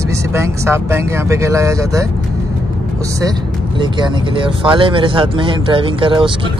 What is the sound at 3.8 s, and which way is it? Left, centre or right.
Speech, centre.